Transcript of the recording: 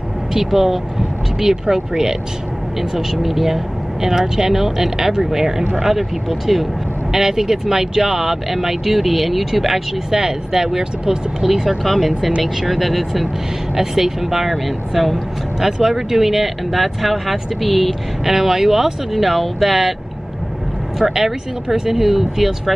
People to be appropriate in social media, in our channel and everywhere, and for other people too. And I think it's my job and my duty, and YouTube actually says that we're supposed to police our comments and make sure that it's a safe environment. So that's why we're doing it, and that's how it has to be. And I want you also to know that for every single person who feels frustrated